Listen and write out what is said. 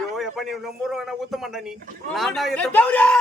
ஐயோ, எப்ப நீ ரொம்ப ஊத்த மாட்டா நீ. நான் தான்.